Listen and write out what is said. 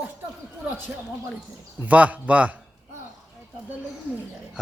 10টা কুকুর আছে আমার বাড়িতে। বাহ বাহ। হ্যাঁ, তাদের লেগে নিয়ে যায়।